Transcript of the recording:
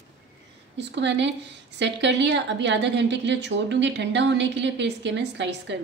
इसको मैंने सेट कर लिया, अभी आधा घंटे के लिए छोड़ दूंगी ठंडा होने के लिए, फिर इसके मैं स्लाइस करूँ।